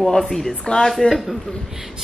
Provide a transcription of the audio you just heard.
All see this closet.